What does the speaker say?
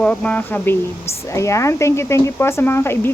Mga ka-babes. Ayan, thank you po sa mga kaibigan.